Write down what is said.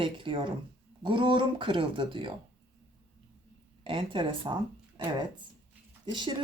Bekliyorum. Gururum kırıldı diyor. Enteresan. Evet. Dişil.